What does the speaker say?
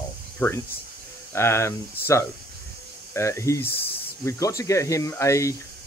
Prince. We've got to get him a